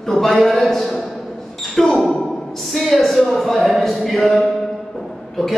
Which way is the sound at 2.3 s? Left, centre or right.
Centre.